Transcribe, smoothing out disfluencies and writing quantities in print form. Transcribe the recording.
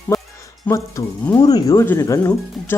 ಮತ್ತು ಮೂರು ಯೋಜನೆಗಳನ್ನು.